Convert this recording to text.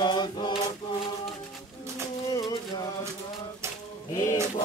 Zako.